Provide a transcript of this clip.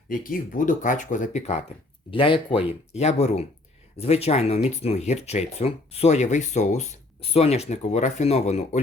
В яких буду качку запікати. Для якої я беру звичайну міцну гірчицю, соєвий соус, соняшникову рафіновану олію.